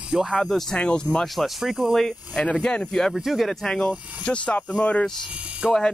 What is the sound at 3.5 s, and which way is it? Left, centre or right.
Speech, centre.